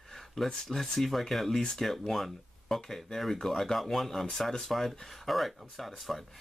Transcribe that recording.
Let's see if I can at least get one. Okay, there we go. I got one. I'm satisfied. All right, I'm satisfied.